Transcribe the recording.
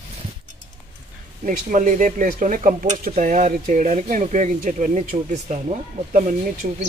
Next మళ్ళీ ఇదే ప్లేస్లోనే కంపోస్ట్ తయారు చేయడానికి నేను ఉపయోగించేటివన్నీ చూపిస్తాను. మొత్తం అన్నీ.